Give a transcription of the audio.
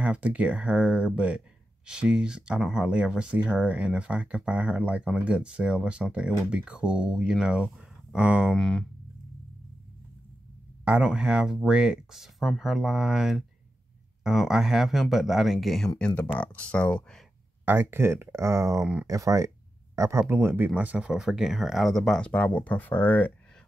Have to get her, but I don't hardly ever see her, and if I could find her like on a good sale or something, it would be cool, you know. I don't have Rex from her line. I have him, but I didn't get him in the box, so I could, if I probably wouldn't beat myself up for getting her out of the box, but I would prefer it.